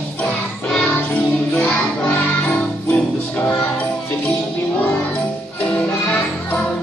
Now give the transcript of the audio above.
That fell to the ground with the scarf to keep me warm and a hat on.